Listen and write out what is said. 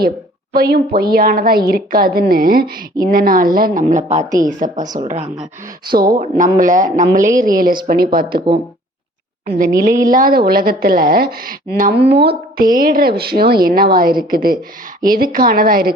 எப்பயும் பொய்யானதாக இருக்காதுன்னு இந்த நாளில் நம்மளை பார்த்து ஏசப்பா சொல்கிறாங்க. ஸோ நம்மளை நம்மளே ரியலைஸ் பண்ணி பார்த்துக்குவோம். இந்த நிலையில்லாத உலகத்தில் நம்ம தேடுற விஷயம் என்னவா இருக்குது, எதுக்கானதாக இருக்குது?